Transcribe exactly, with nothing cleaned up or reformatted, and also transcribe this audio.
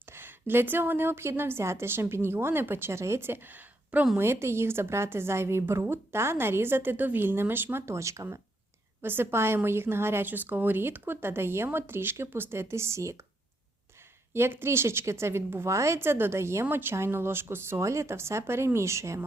Для цього необхідно взяти шампіньйони, печериці, промити їх, забрати зайвий бруд та нарізати довільними шматочками. Висипаємо їх на гарячу сковорідку та даємо трішки пустити сік. Як трішечки це відбувається, додаємо чайну ложку солі та все перемішуємо.